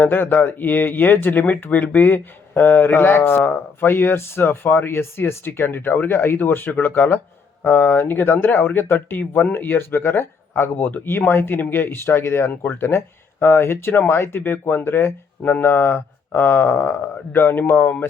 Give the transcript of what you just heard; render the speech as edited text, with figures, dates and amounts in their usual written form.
ಅಂದರೆ the age limit will be relax 5 years for SC ST candidate. ಅವರಿಗೆ 5 ವರ್ಷಗಳ ಕಾಲ ನಿಗದಿ. ಅಂದರೆ ಅವರಿಗೆ 31 ಇಯರ್ಸ್ ಬೇಕಾದ್ರೆ ಆಗಬಹುದು. ಈ ಮಾಹಿತಿ ನಿಮಗೆ ಇಷ್ಟ ಆಗಿದೆ ಅಂದ್ಕೊಳ್ತೇನೆ. ಹೆಚ್ಚಿನ ಮಾಹಿತಿ ಬೇಕು ಅಂದರೆ ನಿಮ್ಮ.